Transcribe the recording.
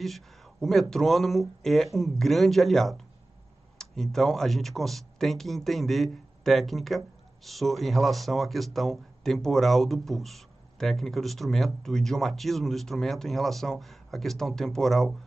O metrônomo é um grande aliado. Então, a gente tem que entender técnica em relação à questão temporal do pulso. Técnica do instrumento, do idiomatismo do instrumento em relação à questão temporal